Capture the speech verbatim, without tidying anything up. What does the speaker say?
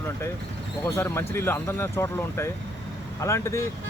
ఉంటాయి, ఒక్కోసారి మంచినీళ్ళు అందని చోట్ల ఉంటాయి. అలాంటిది.